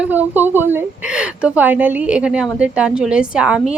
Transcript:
হবো বলে। তো ফাইনালি এখানে আমাদের টার্ন চলে এসেছে। আমি।